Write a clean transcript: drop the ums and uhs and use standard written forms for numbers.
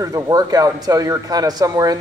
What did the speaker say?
Through the workout until you're kind of somewhere in